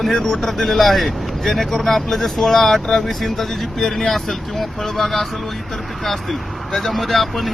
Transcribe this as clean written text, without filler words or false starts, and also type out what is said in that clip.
हे रोटर दिलेलं आहे, जेणेकरून आपलं जे 16, 18, 20 इंचाची जी पेरणी असेल किंवा फळबागा असेल व इतर पिकं असतील, त्याच्यामध्ये आपण.